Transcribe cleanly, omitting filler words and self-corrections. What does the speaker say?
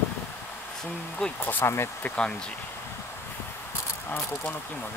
すんごい小雨って感じ。あ、ここの木も。